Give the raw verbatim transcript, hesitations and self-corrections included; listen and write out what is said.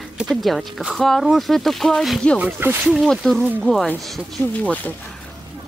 Это девочка, хорошая такая девочка. Чего ты ругаешься? Чего ты?